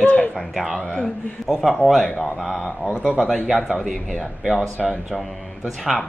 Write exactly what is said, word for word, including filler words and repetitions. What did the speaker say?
一齊瞓覺啦。Overall 嚟講啦，我都覺得依間酒店其實比我想象中都差唔。